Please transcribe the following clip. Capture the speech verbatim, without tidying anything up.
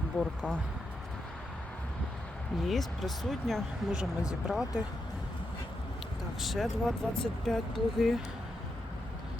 Зборка є, присутня, можемо зібрати. Так, ще два двадцять п'ять плуги.